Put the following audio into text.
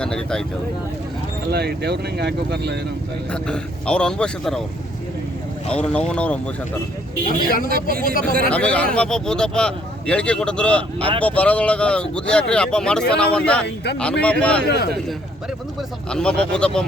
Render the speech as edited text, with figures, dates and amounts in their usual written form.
ನಡೀತಾ ಐತೆ ಅದು. ಅಲ್ಲ, ಈ ದೇವ್ರನಂಗೆ ಹಾಕೋಕರ್ಲ ಏನಂತ? ಅವ್ರು ಅನುಭವಿಸ್ತಾರೆ, ಅವ್ರು ನೋವು ಅವ್ರು ಅನುಭವಿಸ್ತಾರೆ. ನಮಗೆ ಹನುಮಪ್ಪ ಭೂತಪ್ಪ ಹೇಳಿಕೆ ಕೊಟ್ಟಿದ್ರು, ಹಬ್ಬ ಬರೋದೊಳಗ ಗುದ್ಲಿ ಹಾಕ್ರಿ, ಹಬ್ಬ ಮಾಡಿಸ್ತಾನ ನಾವಂತ. ಹನುಮಪ್ಪ ಭೂತಪ್ಪ.